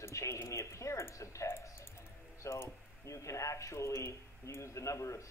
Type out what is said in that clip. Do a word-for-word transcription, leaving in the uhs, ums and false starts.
Of changing the appearance of text. So you can actually use the number of